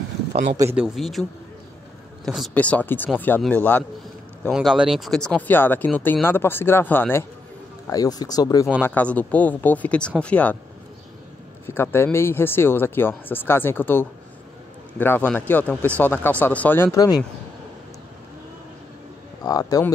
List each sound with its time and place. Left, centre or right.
0.6 s speech: centre
2.2 s speech: centre
11.6 s speech: centre
19.4 s speech: centre